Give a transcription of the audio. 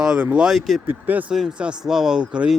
Ставимо лайки, підписуємося. Слава Україні!